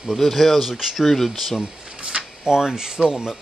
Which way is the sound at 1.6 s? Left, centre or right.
Right.